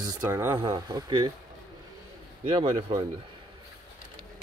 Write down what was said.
Dieses Teil, aha, okay. Ja, meine Freunde.